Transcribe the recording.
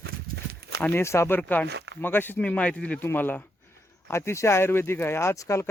आणि हे साबरकांड मगाशीच मी माहिती दिली तुम्हाला, अतिशय आयुर्वेदिक आहे. आजकाल.